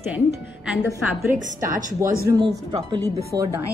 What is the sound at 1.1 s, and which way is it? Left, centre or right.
Speech, right.